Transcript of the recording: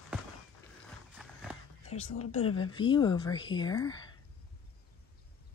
There's a little bit of a view over here.